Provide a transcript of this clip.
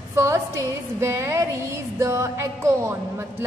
First is, where is the acorn?